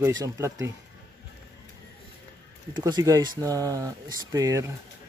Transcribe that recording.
Guys, ang plat eh. Ito kasi guys na spare.